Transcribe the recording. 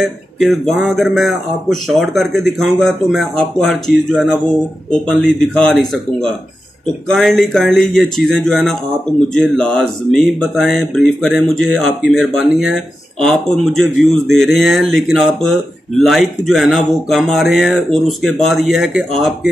कि वहाँ अगर मैं आपको शॉर्ट करके दिखाऊंगा तो मैं आपको हर चीज़ जो है ना वो ओपनली दिखा नहीं सकूँगा। तो काइंडली काइंडली ये चीज़ें जो है ना आप मुझे लाजमी बताएं, ब्रीफ करें मुझे, आपकी मेहरबानी है। आप मुझे व्यूज़ दे रहे हैं लेकिन आप लाइक जो है ना वो कम आ रहे हैं और उसके बाद यह है कि आपके।